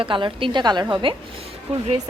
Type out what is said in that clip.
Colour, তিনটা colour হবে ফুল dress.